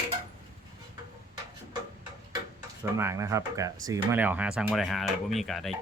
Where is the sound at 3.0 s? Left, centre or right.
Centre.